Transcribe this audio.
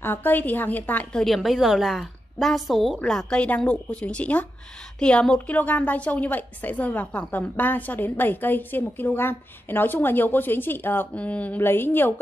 Cây thì hàng hiện tại thời điểm bây giờ là đa số là cây đang nụ cô chú anh chị nhé. Thì 1 kg đai châu như vậy sẽ rơi vào khoảng tầm 3 cho đến 7 cây trên 1 kg. Thì nói chung là nhiều cô chú anh chị lấy nhiều.